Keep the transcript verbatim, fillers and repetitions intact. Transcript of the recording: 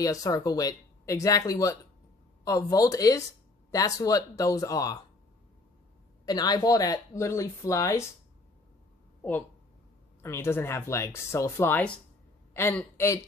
A circle with exactly what a volt is. That's what those are. An eyeball that literally flies. Or, I mean, it doesn't have legs, so it flies. And it